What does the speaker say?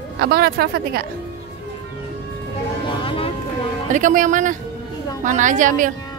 Abang red velvet nih, Kak. Tadi kamu yang mana? Mana aja ambil.